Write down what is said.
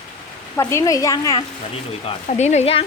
หวัดดีหนุ่ยยังอ่ะ มานี่หนุ่ยก่อน หวัดดีหนุ่ยยัง